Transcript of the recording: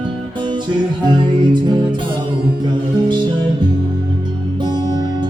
จะให้เธอเท่ากับฉัน